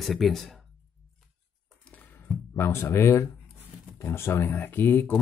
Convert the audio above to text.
Se piensa. Vamos a ver que nos abren aquí.